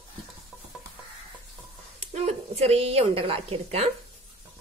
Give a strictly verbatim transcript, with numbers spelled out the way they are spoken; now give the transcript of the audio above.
നമുക്ക് ചെറിയ ഉണ്ടകളാക്കിയെടുക്കാം.